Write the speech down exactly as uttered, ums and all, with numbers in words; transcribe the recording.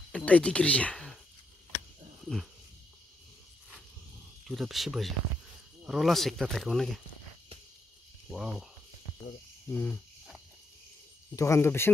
এটা এটি কিৰিছে। দুটা বেছি পাইছে আৰু লাষ্ট একটা থাকিব নেকি? ৱাও, দোকানটো বেছি।